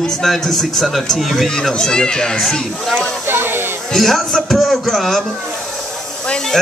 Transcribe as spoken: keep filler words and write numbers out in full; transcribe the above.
It's ninety-six on the T V, you know, so you can see. He has a program.